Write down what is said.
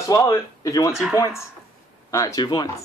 Swallow it if you want 2 points. All right, 2 points.